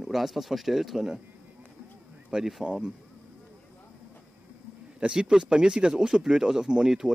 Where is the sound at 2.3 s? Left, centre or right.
Centre.